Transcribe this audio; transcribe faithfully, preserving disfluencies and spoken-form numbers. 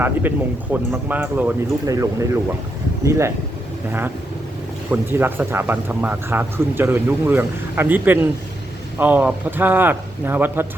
านที่เป็นมงคลมาก ๆ เลย มีรูปในหลวงในหลวงนี่แหละนะฮะ คนที่รักสถาบันธรรมาค้าขึ้นเจริญรุ่งเรือง อันนี้เป็น เอ่อพระธาตุนะฮะวัดพระ